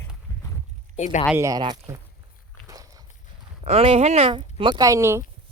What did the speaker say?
એ તો હાલ્યા રાખે. અણે હે ને મકાઈની.